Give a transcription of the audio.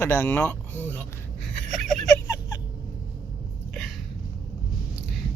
ดังเนาะ โอ้เนาะ